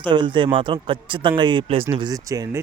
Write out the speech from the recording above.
వెళ్తే మాత్రం ఖచ్చితంగా ఈ ప్లేస్ని విజిట్ చేయండి.